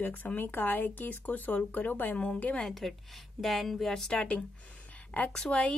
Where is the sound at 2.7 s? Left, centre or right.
Centre.